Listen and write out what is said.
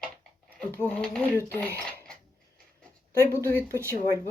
Поговорю та й буду відпочивати.